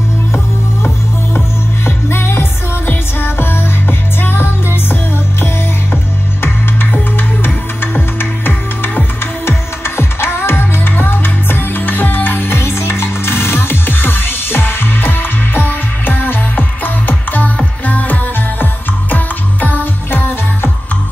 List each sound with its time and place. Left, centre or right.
1.9 s music: left
6.9 s music: left